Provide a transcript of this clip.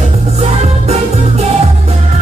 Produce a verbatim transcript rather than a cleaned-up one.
Celebrate together.